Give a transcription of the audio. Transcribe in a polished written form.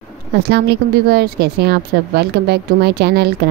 अस्सलाम वालेकुम व्यूअर्स, कैसे हैं आप सब। Welcome back to my channel.